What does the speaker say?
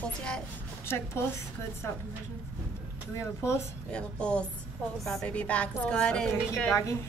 Pulse yet? Check pulse. Go ahead and stop compressions. Do we have a pulse? We have a pulse. Pulse. Brought baby back. Let's go ahead and keep bagging.